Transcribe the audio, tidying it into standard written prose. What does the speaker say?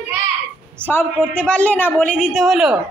সব করতে পারলে না বলে দিতে হলো?